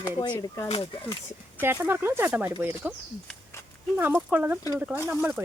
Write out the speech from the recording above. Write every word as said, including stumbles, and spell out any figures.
പോയി എടുക്കാന്ന് വിചാരിച്ചു. ചേട്ടന്മാർക്കുള്ളത് ചേട്ടന്മാർ പോയി എടുക്കും, നമുക്കുള്ളതും പിള്ളേർക്കുള്ളതും നമ്മൾ പോയി.